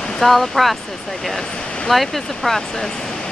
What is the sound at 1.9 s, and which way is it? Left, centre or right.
Speech, centre.